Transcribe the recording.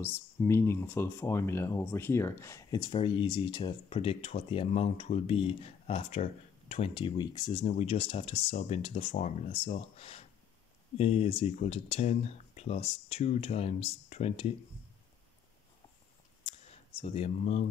Meaningful formula over here, it's very easy to predict what the amount will be after 20 weeks, isn't it? We just have to sub into the formula. So A is equal to 10 plus 2 times 20. So the amount